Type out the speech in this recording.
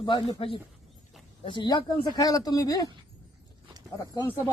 भाजले पाहिजे. असे या कंस खायला तुम्ही बी. आता कंस.